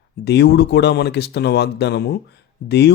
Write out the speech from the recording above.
దేవుడు కూడా మనకిస్తున్న వాగ్దానము, దేవుడు.